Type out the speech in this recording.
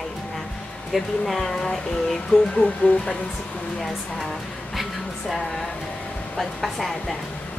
Na gabi na, eh, go, go, go pa rin si Kuya sa pagpasada.